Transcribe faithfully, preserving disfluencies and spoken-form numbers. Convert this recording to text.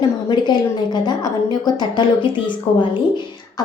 మామిడికాయలు ఉన్నాయి కదా, అవన్నీ ఒక తట్టలోకి తీసుకోవాలి.